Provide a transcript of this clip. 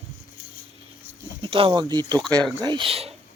Anong tawag dito kaya, guys?